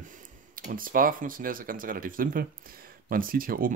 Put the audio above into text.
Und zwar funktioniert das Ganze relativ simpel. Man zieht hier oben